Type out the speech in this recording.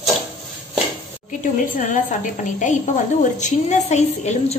Okay, 2 minutes நல்லா சாட்டே பண்ணிட்டேன். இப்போ வந்து ஒரு சின்ன சைஸ் எலுமிச்சை